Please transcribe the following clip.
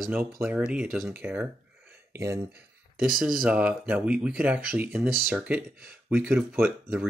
No polarity, it doesn't care. And this is, now we could actually, in this circuit, we could have put the